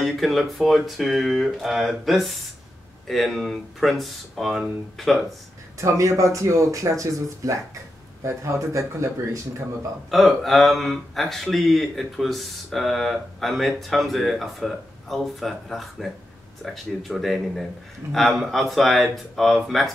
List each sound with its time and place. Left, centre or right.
0.0 s speech: centre
5.8 s speech: right
10.1 s speech: centre